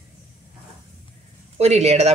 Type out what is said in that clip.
ഒരു ഇലയുടെ.